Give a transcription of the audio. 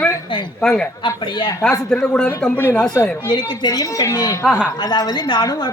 வாங்க. அப்படியா? காசு திருடக்கூடாது, கம்பெனி நாசம் ஆயிரும். எனக்கு தெரியும் கண்ணே. ஆஹா. அதாவது நானும்.